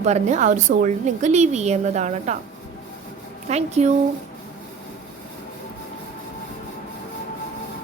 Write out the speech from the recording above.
പറഞ്ഞ് ആ ഒരു സോളിന് നിങ്ങൾക്ക് ലീവ് ചെയ്യുന്നതാണ് കേട്ടോ. Thank you.